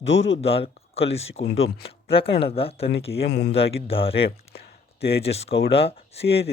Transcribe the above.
ದೂರು ದಾಖಲಿಸಿಕೊಂಡು ಪ್ರಕರಣದ ತನಿಖೆಗೆ ಮುಂದಾಗಿದ್ದಾರೆ. ತೇಜಸ್ ಗೌಡ ಸೇರಿ.